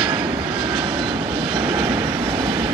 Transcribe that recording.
(no speech)